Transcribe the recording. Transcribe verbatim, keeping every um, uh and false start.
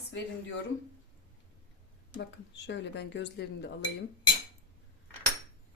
Verin diyorum. Bakın şöyle ben gözlerini de alayım.